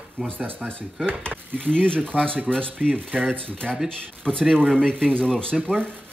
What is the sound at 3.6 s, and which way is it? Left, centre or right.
Speech, centre.